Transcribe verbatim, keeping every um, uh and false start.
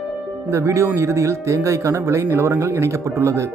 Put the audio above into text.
இந்த வீடியோவின் இறுதியில் தேங்காய்க்கான விலை நிலவரங்கள் இணைக்கப்பட்டுள்ளது.